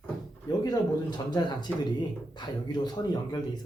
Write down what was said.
여기서 모든 전자장치들이 다 여기로 선이 연결돼 있어.